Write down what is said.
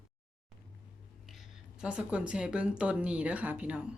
สาวสกลสิให้เบิ่งต้นนี้เด้อค่ะพี่น้อง